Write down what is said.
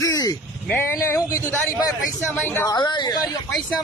મેં એને શું કીધું, તારી પાસે પૈસા માંગ્યા. હવે- ઉભા રહ્યો, પૈસા.